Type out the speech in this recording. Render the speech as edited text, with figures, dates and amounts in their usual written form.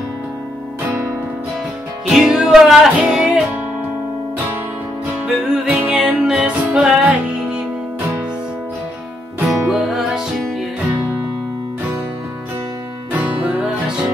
You are here, moving in this place. We worship you. We worship.